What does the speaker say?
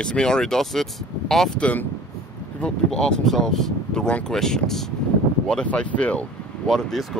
It's me, Henri Dossett. Often, people ask themselves the wrong questions. What if I fail? What if this